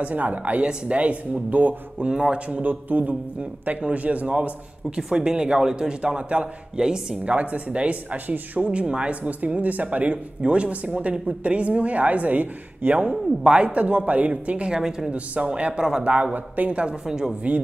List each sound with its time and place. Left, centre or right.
0.0 s a man's voice: right
4.9 s speech: centre
7.3 s speech: right
13.4 s speech: centre
14.7 s speech: centre
17.0 s speech: centre